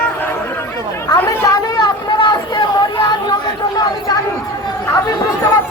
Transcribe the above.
আমি জানি আপনারা আজকে মরিয়া নিয়োগের জন্য, আমি জানি, আমি বুঝতে পারছি।